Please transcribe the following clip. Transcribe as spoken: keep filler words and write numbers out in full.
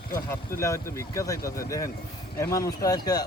তো হাত তুলে হয়তো ভিক্ষা চাইতেছে। দেখেন, এই মানুষটা আজকে।